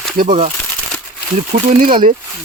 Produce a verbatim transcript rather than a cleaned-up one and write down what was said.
हे बघा, म्हणजे फुटवे निघाले.